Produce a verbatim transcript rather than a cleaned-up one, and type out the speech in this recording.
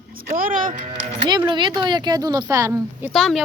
Скоро знімлю відео, як я йду на ферму. І там я.